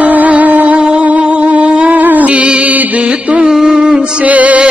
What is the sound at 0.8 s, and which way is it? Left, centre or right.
Music, right.